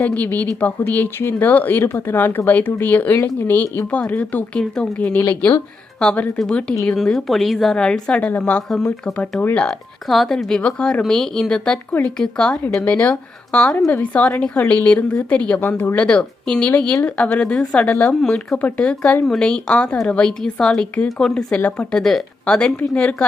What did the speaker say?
வீதி பகுதியைச் சேர்ந்த 24 வயதுடைய இளைஞனே இவ்வாறு தூக்கில் தொங்கிய நிலையில் அவரது வீட்டிலிருந்து போலீசாரால் சடலமாக மீட்கப்பட்டுள்ளார். காதல் விவகாரமே இந்த தற்கொலைக்கு காரணம் என ஆரம்ப விசாரணைகளில் இருந்து தெரிய வந்துள்ளது. இந்நிலையில் அவரது சடலம் மீட்கப்பட்டு கல்முனை ஆதார வைத்தியசாலைக்கு கொண்டு செல்லப்பட்டது. அதன் பின்னர்